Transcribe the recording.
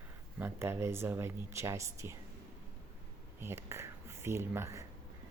Моторизовані часті, як в фільмах.